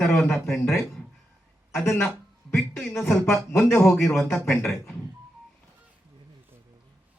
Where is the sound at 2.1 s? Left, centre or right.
Centre.